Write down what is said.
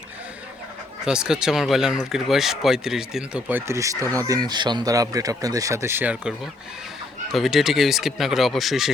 তো আজকে হচ্ছে আমার ব্রয়লার মুরগির বয়স 35 দিন। তো 35তম দিন সন্ধ্যার আপডেট আপনাদের সাথে শেয়ার করব। তো ভিডিওটিকে স্কিপ না করে অবশ্যই।